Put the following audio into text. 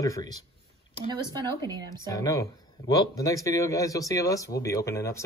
Butterfrees. And it was fun opening them, so. I know. Well, the next video, guys, you'll see of us, we'll be opening up some.